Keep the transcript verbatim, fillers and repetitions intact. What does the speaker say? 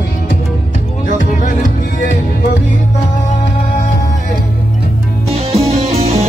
যতটা লুকিয়ে কবিতায়।